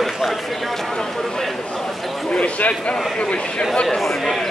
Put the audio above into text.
He said, I don't give a shit what.